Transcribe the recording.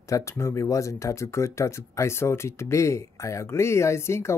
That movie wasn't as good as I thought it to be. I agree. I think I